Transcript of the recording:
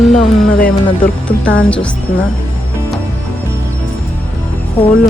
ఉన్నదేమన్నా దొరుకుతుందా అని చూస్తున్నా. హోల్.